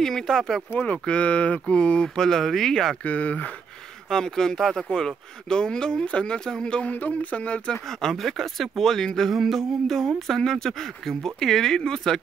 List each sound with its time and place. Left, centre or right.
0.0 s speech: centre
1.0 s speech: left
2.0 s speech: left
3.1 s speech: left
4.1 s speech: centre
6.9 s speech: left
8.0 s speech: centre
9.3 s a sound: centre
9.8 s speech: centre